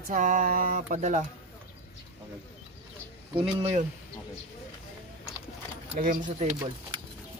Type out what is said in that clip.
Sa padala. Okay. Kunin mo yun. Okay. Lagay mo sa table.